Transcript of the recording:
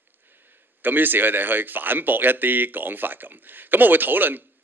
咁於是佢哋去反駁一啲講法咁。咁我會討論。